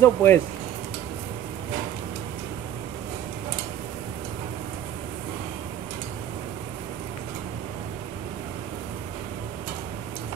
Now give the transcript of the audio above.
Pues.